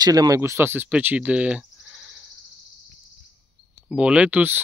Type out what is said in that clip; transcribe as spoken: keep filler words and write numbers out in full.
Cele mai gustoase specii de boletus.